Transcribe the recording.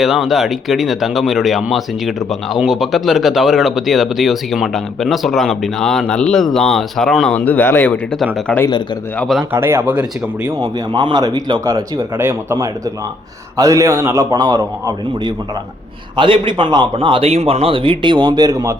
தான் வந்து அடிக்கடி இந்த தங்கமயிலுடைய அம்மா செஞ்சுக்கிட்டு இருப்பாங்க. அவங்க பக்கத்தில் இருக்க தவறுகளை பற்றி அதை பற்றி யோசிக்க மாட்டாங்க. இப்போ என்ன சொல்கிறாங்க அப்படின்னா, நல்லது தான் சரவணன் வந்து வேலையை விட்டுட்டு தன்னோட கடையில் இருக்கிறது, அப்போ தான் கடையை அபகரிச்சிக்க முடியும், மாமனாரை வீட்டில் உட்கார வச்சு இவர் கடையை மொத்தமாக எடுத்துக்கலாம், அதுலேயே வந்து நல்லா பணம் வரும் அப்படின்னு முடிவு பண்ணுறாங்க. அதை எப்படி பண்ணலாம் அப்படின்னா, அதையும் பண்ணணும், அந்த வீட்டையும் உன் பேருக்கு மாற்றணும்.